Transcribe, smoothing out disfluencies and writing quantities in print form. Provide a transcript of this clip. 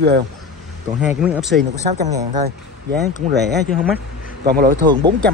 Ghê không? Còn hai cái miếng ốp xi này có 600 ngàn thôi, giá cũng rẻ chứ không mắc. Còn một loại thường 400.